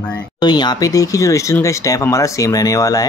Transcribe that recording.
है। तो यहाँ पे देखिए जो रजिस्ट्रेशन का स्टेप हमारा सेम रहने वाला है।